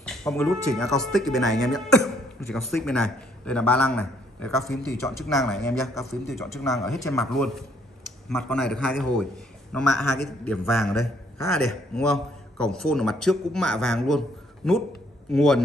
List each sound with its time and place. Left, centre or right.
0.0 s a man's voice: centre